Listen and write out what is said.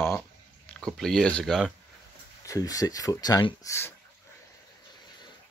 A couple of years ago, 2 6-foot tanks.